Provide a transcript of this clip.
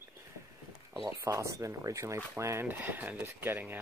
A lot faster than originally planned, and just getting out.